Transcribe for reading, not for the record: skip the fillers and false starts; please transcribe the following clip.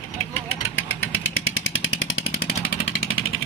(no speech)